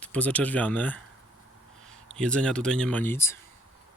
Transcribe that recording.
Pozaczerwiane. Jedzenia tutaj nie ma nic.